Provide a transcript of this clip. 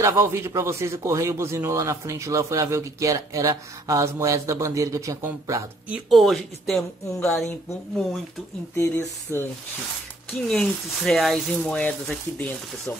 Gravar o vídeo pra vocês, o correio buzinou lá na frente, lá eu fui lá ver o que que era, era as moedas da bandeira que eu tinha comprado. E hoje temos um garimpo muito interessante. R$ 500 em moedas aqui dentro, pessoal.